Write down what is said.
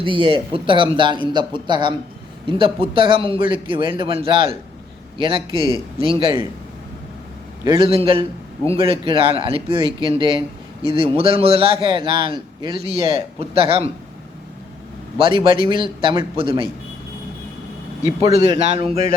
எழுதிய புத்தகம்தான் இந்த புத்தகம். இந்த புத்தகம் உங்களுக்கு வேண்டுமென்றால் எனக்கு நீங்கள் எழுதுங்கள், உங்களுக்கு நான் அனுப்பி வைக்கின்றேன். இது முதல் முதலாக நான் எழுதிய புத்தகம் வரி வடிவில் தமிழ் புதுமை. இப்பொழுது நான் உங்களிடம்.